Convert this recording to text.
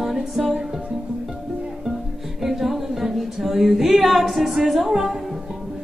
On its side. And darling, let me tell you, the axis is alright.